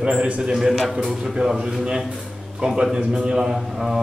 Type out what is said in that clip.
Prehry 7-1, ktorú utrpela v Žiline, kompletne zmenila.